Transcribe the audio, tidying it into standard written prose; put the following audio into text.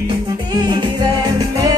Pídeme.